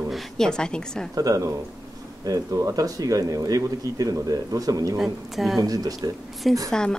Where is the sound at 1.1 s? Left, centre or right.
Right.